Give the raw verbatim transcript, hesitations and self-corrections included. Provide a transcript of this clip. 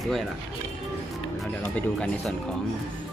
ด้วยล่ะ เราเดี๋ยวเราไปดูกันในส่วนของ